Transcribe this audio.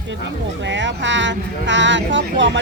คืนที่ 6 แล้วพาครอบครัวมา